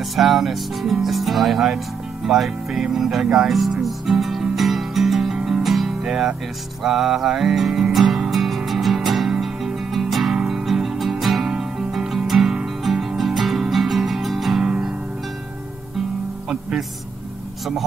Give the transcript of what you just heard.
Des Herrn ist, ist Freiheit, bei wem der Geist ist, der ist frei. Und bis zum